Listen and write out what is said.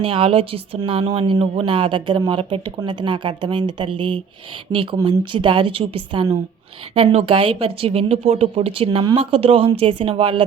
అని ఆలోచిస్తున్నాను అని నువ్వు నా దగ్గర మొరపెట్టుకున్నది నాకు అర్థమైంది తల్లి. నీకు మంచి దారి చూపిస్తాను. నన్ను గాయపరిచి వెన్నుపోటు పొడిచి నమ్మక ద్రోహం చేసిన వాళ్ళ.